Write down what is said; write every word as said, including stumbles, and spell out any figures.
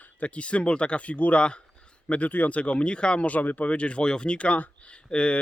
Taki symbol, taka figura medytującego mnicha, możemy powiedzieć wojownika.